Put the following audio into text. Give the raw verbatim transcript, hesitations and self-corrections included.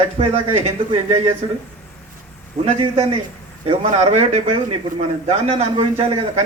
చచ్చిపోయేదాకా ఎందుకు ఎంజాయ్ చేసుడు? ఉన్న జీవితాన్ని ఏమో మన అరవై డెబ్బై ఉంది ఇప్పుడు, మనం దాన్ని అనుభవించాలి కదా. కానీ.